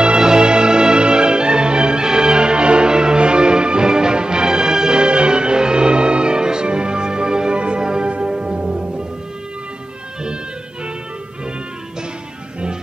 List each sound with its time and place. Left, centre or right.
0.0 s music: right